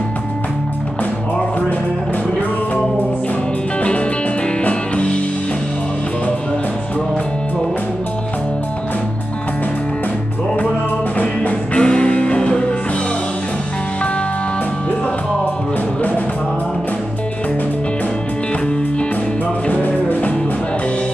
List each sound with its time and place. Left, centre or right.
4.6 s music: left
11.7 s music: left
19.7 s music: left